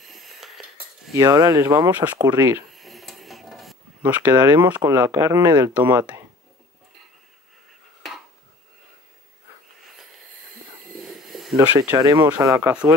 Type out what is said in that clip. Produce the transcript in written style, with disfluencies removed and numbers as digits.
Y ahora les vamos a escurrir. Nos quedaremos con la carne del tomate. Los echaremos a la cazuela.